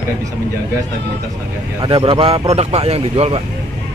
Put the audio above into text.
Agar bisa menjaga stabilitas harga. Ada berapa produk, Pak, yang dijual, Pak?